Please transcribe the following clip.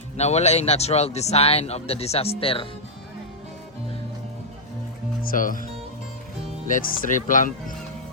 Nawala yung natural design of the disaster. So, let's replant.